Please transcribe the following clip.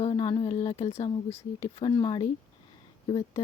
ನಾನು ಎಲ್ಲ ಕೆಲಸ ಮುಗಿಸಿ ಟಿಫನ್ ಮಾಡಿ ಇವತ್ತು.